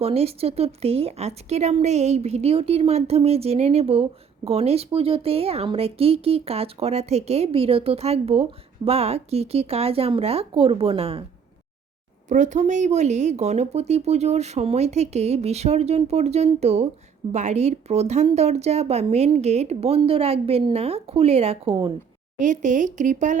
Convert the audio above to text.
গণেশ চতুর্থী। আজকের আমরা এই ভিডিওটির মাধ্যমে জেনে নেব গণেশ পুজোতে আমরা কি কি কাজ করা থেকে বিরত থাকব বা কি কি কাজ আমরা করব না। প্রথমেই বলি, গণপতি পুজোর সময় থেকে বিসর্জন পর্যন্ত বাড়ির প্রধান দরজা বা মেন গেট বন্ধ রাখবেন না, খুলে রাখুন। এতে কৃপা।